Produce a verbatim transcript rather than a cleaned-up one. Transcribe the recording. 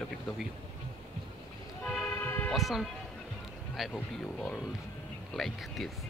Look at the view. Awesome. I hope you all like this.